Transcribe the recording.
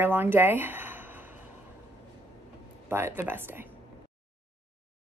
A long day, but the best day.